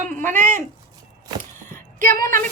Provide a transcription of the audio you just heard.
মানে কেমন আমি।